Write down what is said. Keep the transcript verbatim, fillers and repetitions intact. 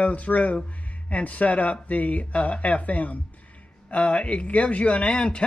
Go through and set up the uh, F M. Uh, it gives you an antenna.